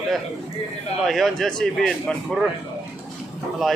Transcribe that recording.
Tunah hian JCB in ban khur a lai.